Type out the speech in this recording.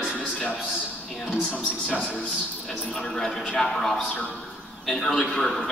Missteps and some successes as an undergraduate chapter officer and early career